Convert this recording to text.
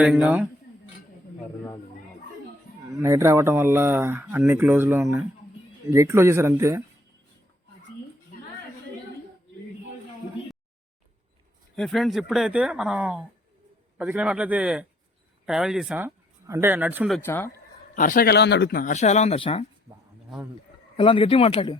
లింగం నైట్ రావటం వల్ల అన్ని క్లోజ్లో ఉన్నాయి. గేట్ క్లోజ్ చేశారు అంతే. ఏ ఫ్రెండ్స్, ఇప్పుడైతే మనం 10 కిలోమీటర్లు అయితే ట్రావెల్ చేసాం, అంటే నడుచుకుంటూ వచ్చాం. హర్షకి ఎలా ఉంది అడుగుతున్నా. హర్ష ఎలా ఉంది? హర్ష ఎలా ఉంది? గట్టిగా మాట్లాడు.